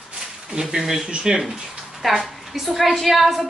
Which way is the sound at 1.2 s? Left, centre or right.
Right.